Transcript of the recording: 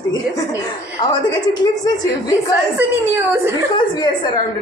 Clips নেই। আমাদের কাছে ক্লিপস আছে। Because Sansani news. Because we are surrounded.